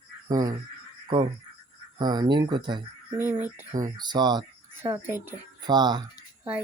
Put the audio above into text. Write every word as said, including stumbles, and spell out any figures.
হুম, কো হ্যাঁ, মিম কোথায়? মিম এইটা। হুম, সৎ। সৎ এইটা। ফা। ফা।